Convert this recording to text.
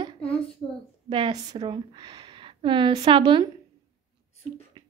Bathroom. Bathroom. Sabun. Soap.